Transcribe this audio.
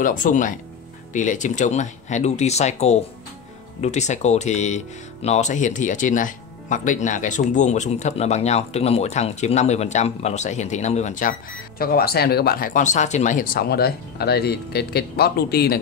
Động xung này, tỷ lệ chiếm trống này, hay duty cycle. Duty cycle thì nó sẽ hiển thị ở trên này. Mặc định là cái xung vuông và xung thấp là bằng nhau, tức là mỗi thằng chiếm 50% và nó sẽ hiển thị 50%. Cho các bạn xem thì các bạn hãy quan sát trên máy hiện sóng ở đây. Ở đây thì cái bot duty này.